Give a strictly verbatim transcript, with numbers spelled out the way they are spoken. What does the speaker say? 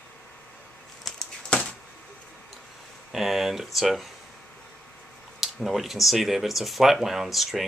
And it's a, I don't know what you can see there, but it's a flat wound string.